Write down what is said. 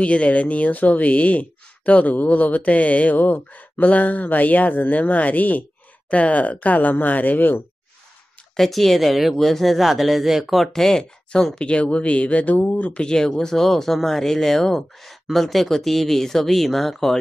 दे neo सो भी तो दूलो बते ओ मला भैया ने मारी ता काला मारे वे। तचिए दे बुए से जादले जे कोठे सोंग पिजे वो भी बे दूर पिजे वो सो सो मारे ले ओ बलते को ती भी सो भी मा।